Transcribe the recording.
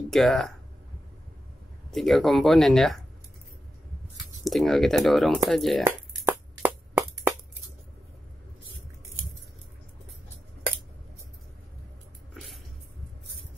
Tiga komponen ya. Tinggal kita dorong saja ya.